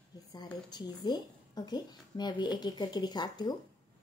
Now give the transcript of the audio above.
ये सारे चीज़ें। ओके, मैं अभी एक एक करके दिखाती हूँ।